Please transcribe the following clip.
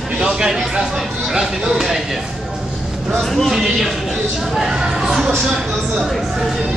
Не толкайте, красный, красный толкайте. Раз, два, Синий держите. Все, шаг назад.